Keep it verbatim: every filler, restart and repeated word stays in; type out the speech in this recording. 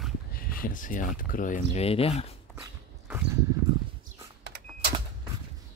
Сейчас я открою двери.